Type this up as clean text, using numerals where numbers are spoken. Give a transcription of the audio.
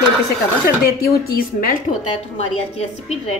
Flame पे से cover कर देती हूँ। चीज़ मेल्ट होता है तो हमारी आज की रेसिपी रेडी।